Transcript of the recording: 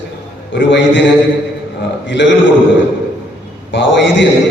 ഒരു വൈദ്യന് ഇലകൾ കൊടുക്കുക. അപ്പൊ ആ വൈദ്യൻ